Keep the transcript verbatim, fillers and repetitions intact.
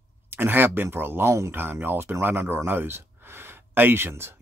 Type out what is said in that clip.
And have been for a long time, y'all. It's been right under our nose. Asians.